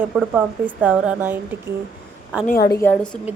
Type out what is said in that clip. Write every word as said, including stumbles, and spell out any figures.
ఎప్పుడు పంపిస్తావురా నా ఇంటికి? అని అడిగాడు. సుమిత్.